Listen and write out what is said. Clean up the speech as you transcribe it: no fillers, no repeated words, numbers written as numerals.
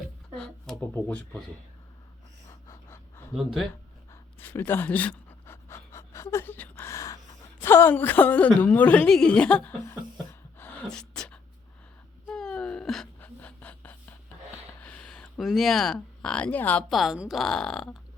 네. 아빠 보고 싶어서. 넌 돼? 둘 다 아주 상황극 하면서 눈물 흘리기냐? 진짜. 은희야, 아니야, 아빠 안 가.